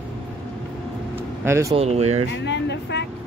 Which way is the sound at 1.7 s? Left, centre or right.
Right.